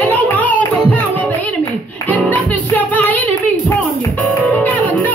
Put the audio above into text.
And over all the power of the enemy, and nothing shall by any means harm you. You got enough.